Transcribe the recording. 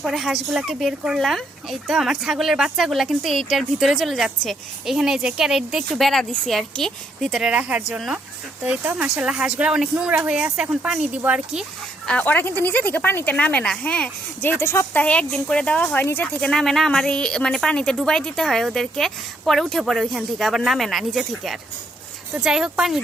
পরে হাঁসগুলাকে বের করলাম। এই তো আমার ছাগলের বাচ্চাগুলা কিন্তু এইটার ভিতরে চলে যাচ্ছে। এখানে এই যে ক্যারেট দিয়ে একটু বেড়া দিছি আর কি ভিতরে রাখার জন্য। তো এই তো মাশাআল্লাহ হাঁসগুলা অনেক নোংরা হয়ে আছে, এখন পানি দিব আর কি। ওরা কিন্তু নিজে থেকে পানিতে নামে না, হ্যাঁ, যেহেতু সপ্তাহে একদিন করে দেওয়া হয়, নিজে থেকে নামে না। আমার এই মানে পানিতে ডুবাই দিতে হয় ওদেরকে, পরে উঠে পড়ে ওইখান থেকে, আবার নামে না নিজে থেকে আর। তো যাই হোক পানি।